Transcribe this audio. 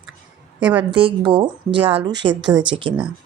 এবার দেখব যে আলু সেদ্ধ হয়েছে কিনা।